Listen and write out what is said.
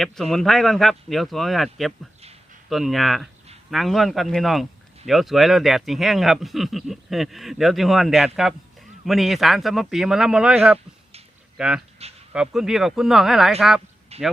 ก็บสมุนไพรก่อนครับ เดี๋ยวขออนุญาตเก็บ ต้นหญ้านางนวลกันพี่น้อง เดี๋ยวสวยแล้วแดดสิแห้งครับ เดี๋ยวสิฮ้อนแดดครับมื้อนี้อีสานสมปีมาล่ำมาร้อยครับ กะ ขอบคุณพี่ขอบคุณน้องหลายๆครับเดี๋ยว